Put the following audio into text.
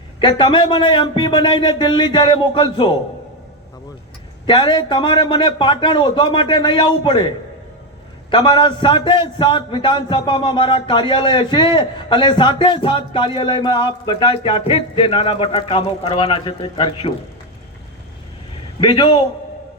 કે તમે મને એમપી બનાવીને દિલ્હી જ્યારે મોકલશો ત્યારે તમારે મને પાટણ ઓધવા માટે નહીં આવવું પડે. તમારા સાથે સાત વિધાનસભામાં મારા કાર્યાલય હશે અને સાથે સાત કાર્યાલયમાં આપ બધા ત્યાંથી જ જે નાના મોટા કામો કરવાના છે તે કરશું. બીજું.